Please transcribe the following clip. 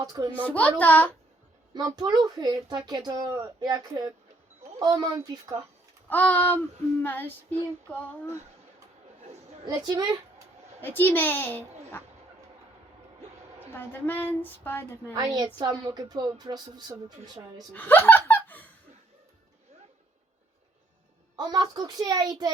Matko, mam Złota! Mam poluchy takie to jak. O, mam piwko. O, masz piłko. Lecimy? Lecimy! Spiderman, Spiderman. A nie, tam mogę po prostu sobie poszaleć. O matko, gdzie ja idę?